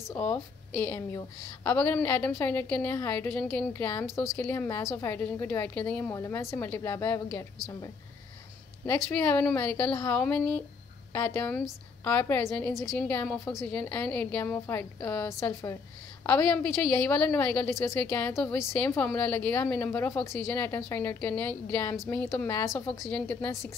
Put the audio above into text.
Of AMU। अब अगर हमने atoms find out करने हैं हाइड्रोजन के इन ग्राम्स, तो उसके लिए हम mass of hydrogen को डिवाइड कर देंगे मोलर मास से, multiply by Avogadro's number। Next we have a numerical, how many atoms are present in 16 gram of oxygen and 8 gram of sulphur। अभी हम पीछे यही वाला न्यूमेरिकल डिस्कस करके आए हैं, तो वही सेम फार्मूला लगेगा। हमें number of oxygen atoms find out करने हैं ग्राम्स में ही, तो mass of oxygen कितना है?